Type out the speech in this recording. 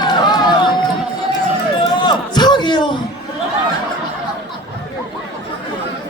사랑해요.